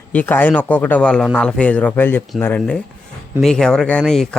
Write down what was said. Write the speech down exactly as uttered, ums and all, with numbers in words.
ఈ కాయిన్ ఒక్కొక్కటి వాళ్ళు నలభై ఐదు రూపాయలు చెప్తున్నారండి. మీకు ఎవరికైనా ఈ.